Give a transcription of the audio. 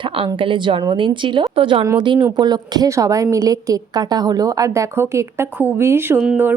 আঙ্কেলের জন্মদিন ছিল। তো জন্মদিন উপলক্ষে সবাই মিলে কেক কাটা হলো। আর দেখো কেকটা খুবই সুন্দর।